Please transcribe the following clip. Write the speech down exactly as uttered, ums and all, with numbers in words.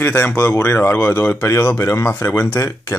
También puede ocurrir a lo largo de todo el periodo, pero es más frecuente que